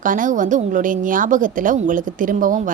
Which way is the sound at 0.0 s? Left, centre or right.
Right.